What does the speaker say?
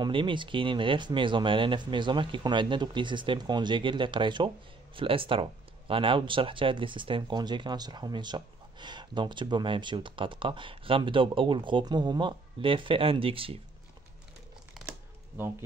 Limite كاينين غير في mésomère، لأن في mésomère كيكونوا عندنا دوك les systèmes conjugués اللي قريتو في ال S3. غنعاود نشرح حتى هاد les systèmes conjugués، غنشرحهم ان شاء الله. Donc تبعوا معايا، نمشيو دقه دقه. غنبداو بأول groupement، هما l'effet inductif. Donc.